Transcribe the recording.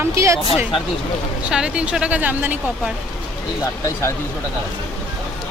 দাম কি যাচ্ছে? 350। 350 টাকা জামদানি কপার। এই লাটটাই 350 টাকা আছে।